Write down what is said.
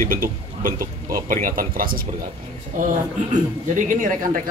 Bentuk peringatan kerasnya seperti apa? Jadi gini rekan-rekan.